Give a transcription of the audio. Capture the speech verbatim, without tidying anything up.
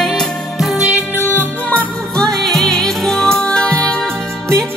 Nghe nước mắt vây quanh biết.